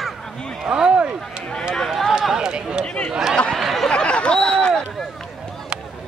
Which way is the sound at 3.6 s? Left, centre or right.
Centre.